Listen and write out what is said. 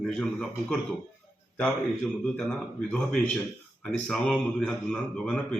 नियोजनमधून आपण करतो, त्या योजनेमधून त्यांना विधवा पेन्शन आणि श्रावणमधून ह्या दोघांना पेन्शन.